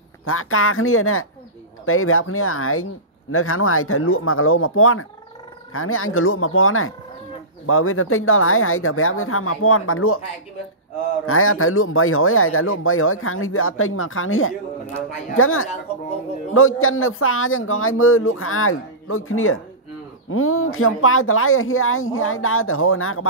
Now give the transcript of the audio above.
សហការគ្នានេះទេប្រាប់គ្នាឯងនៅខាងនោះឯងត្រូវលក់1គីឡូ1000ខាងនេះអញក៏លក់1000ដែរបើវាទៅទិញដល់ហើយហើយត្រូវប្រាប់វាថា1000បានលក់ហើយអត់ត្រូវលក់800ហើយតែលក់800ខាងនេះវាអត់ទិញមកខាងនេះអញ្ចឹងដូចចិននៅផ្សារអញ្ចឹងក៏ឲ្យមើលលក់ខោអាវដូចគ្នាខ្ញុំប៉ាវតម្លៃឲ្យហៀឯងហៀឯងដើរទៅរកណាក៏។